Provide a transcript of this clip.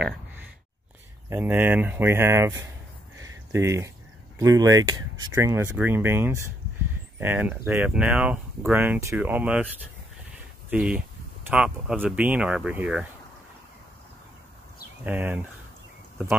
And then we have the Blue Lake stringless green beans, and they have now grown to almost the top of the bean arbor here. And the